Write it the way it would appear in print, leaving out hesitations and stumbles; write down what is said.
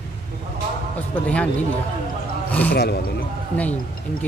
उस पर ध्यान नहीं दिया। ससुराल वालों ने? नहीं, इनके।